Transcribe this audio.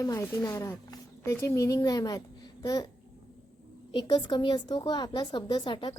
माहिती नाही राहत, त्याचे मिनिंग नाही माहीत. तर एकच कमी असतो को आपला शब्दसाठा.